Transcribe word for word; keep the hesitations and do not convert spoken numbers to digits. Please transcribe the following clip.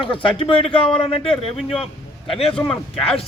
Certificate కావాలనంటే revenue కనీసం మన cash.